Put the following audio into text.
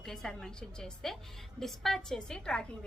ఒకేసారి మెన్షన్ చేస్తే డిస్పాచ్ చేసి ట్రాకింగ్.